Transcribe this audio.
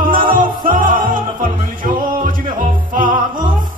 Na Hoffa, Warum fallen George mir Hoffa?